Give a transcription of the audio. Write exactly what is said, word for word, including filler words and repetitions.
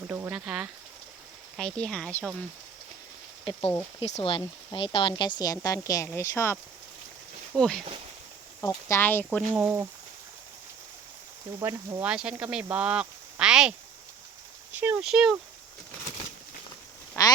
ดูนะคะ ใครที่หาชม ไปปลูกที่สวนไว้ตอนเกษียณตอนแก่เลยชอบ อุ้ย ตกใจคุณงู อยู่บนหัวฉันก็ไม่บอก ไป ชิวชิว